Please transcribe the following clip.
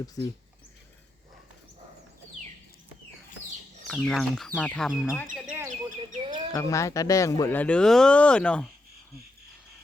FC กำลังมาทำเนาะ กระไม้กระแดงหมดแล้วเด้อเนาะ